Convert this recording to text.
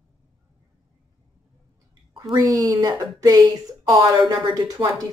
Green base auto number to 25.